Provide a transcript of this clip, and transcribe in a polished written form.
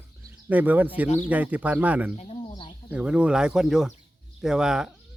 ในเมื่อวันศีลใหญ่ที่ผ่านมานั่น ไปน้ำหมูหลายคน เออมันหลายคนอยู่ แต่ว่า